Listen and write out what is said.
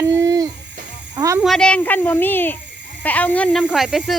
หอมหัวแดงคันบ่มี ไปเอาเงินนำข่อยไปซื้อ